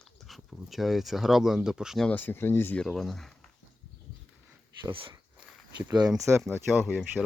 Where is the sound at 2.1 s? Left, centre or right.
Left.